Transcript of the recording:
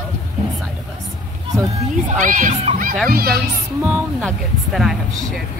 Inside of us. So these are just very, very small nuggets that I have shared.